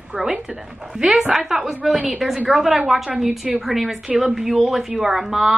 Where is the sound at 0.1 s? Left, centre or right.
Centre.